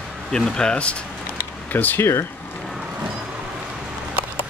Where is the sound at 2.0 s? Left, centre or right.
Left.